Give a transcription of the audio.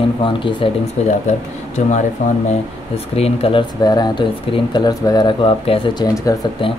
Phone की settings पे जाकर जो हमारे फ़ोन में स्क्रीन कलर्स वगैरह हैं तो स्क्रीन कलर्स वगैरह को आप कैसे चेंज कर सकते हैं।